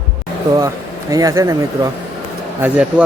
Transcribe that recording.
તો અહીંયા છે ને મિત્રો, આજે ટુવા.